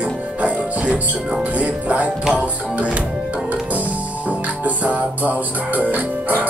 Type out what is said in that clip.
Hey, chicks in the pit like post to me. That's how I supposed to be.